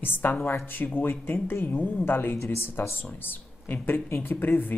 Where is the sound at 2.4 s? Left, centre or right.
Left.